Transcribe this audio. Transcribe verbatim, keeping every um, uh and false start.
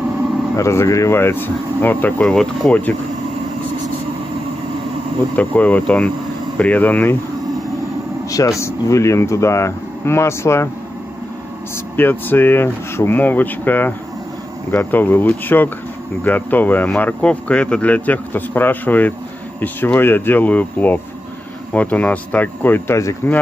Разогревается. Вот такой вот котик. Вот такой вот он преданный. Сейчас выльем туда масло, специи, шумовочка, готовый лучок, готовая морковка. Это для тех, кто спрашивает, из чего я делаю плов. Вот у нас такой тазик мяса.